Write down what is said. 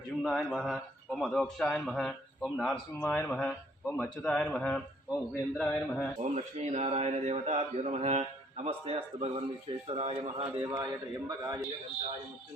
అర్జునాయ నమః. ఓం అధోక్షాయ నమః. ఓం నారసింహాయ నమః. ఓం అచ్యుతాయ నమః. ఓం ఉపేంద్రాయ నమః. ఓం లక్ష్మీనారాయణ దేవతాభ్యో నమః. నమస్తే అస్తు భగవన్ విశ్వేశ్వరాయ మహాదేవాయ త్ర్యంబకాయ కంఠాయ.